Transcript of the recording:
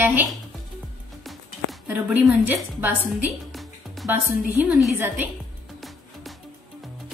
आहे. रबडी म्हणजेच बासुंदी, बासुंदीही म्हणली जाते.